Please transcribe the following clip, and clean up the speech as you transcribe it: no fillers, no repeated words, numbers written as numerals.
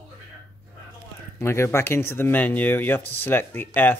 And I go back into the menu, you have to select the F.